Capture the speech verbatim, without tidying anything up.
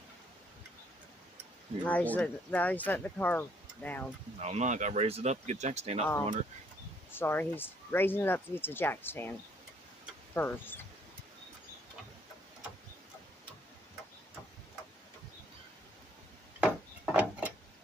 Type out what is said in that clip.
Now he's letting, now he's letting the car down. No, I'm not. I gotta raise it up to get jack stand up from Oh. under it. Sorry, he's raising it up to get the jack stand first.